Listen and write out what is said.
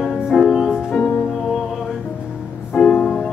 (no speech)